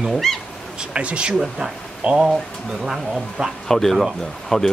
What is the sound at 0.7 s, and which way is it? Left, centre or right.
Speech, right.